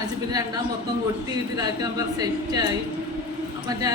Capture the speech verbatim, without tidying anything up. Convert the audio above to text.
പിന്നെ രണ്ടാം മൊത്തം കൊട്ടിയിട്ട് ഇതാക്കാൻ സെറ്റായി. മറ്റേ.